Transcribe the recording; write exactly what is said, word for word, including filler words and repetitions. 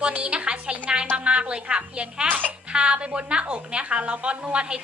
ตัวนี้นะคะใช้ง่ายมากๆเลยค่ะ เพียงแค่ทาไปบนหน้าอกเนี่ยค่ะแล้วก็นวดให้